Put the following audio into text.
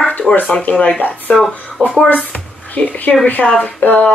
Or something like that. So of course here we have